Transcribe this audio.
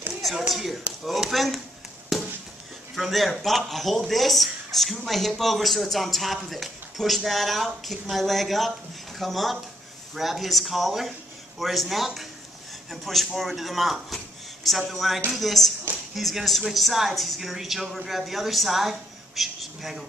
So it's here. Open. From there, bop, I hold this, scoot my hip over so it's on top of it. Push that out, kick my leg up, come up, grab his collar or his neck, and push forward to the mount. Except that when I do this, he's going to switch sides. He's going to reach over, grab the other side. Pego.